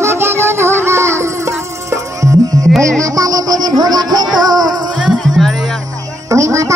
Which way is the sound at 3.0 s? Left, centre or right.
Right.